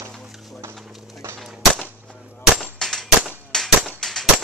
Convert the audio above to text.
I went to play paintball one time.